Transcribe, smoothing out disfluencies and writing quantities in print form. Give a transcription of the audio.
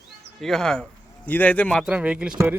ఇక ఇదైతే మాత్రం వెహికల్ స్టోరీ.